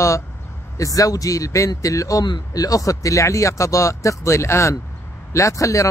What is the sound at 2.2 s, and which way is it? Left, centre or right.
A man's voice, left.